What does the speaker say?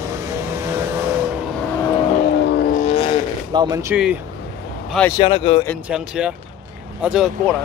那我们去拍一下那个烟枪车，啊，这个过来。